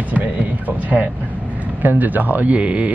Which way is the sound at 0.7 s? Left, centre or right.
Right.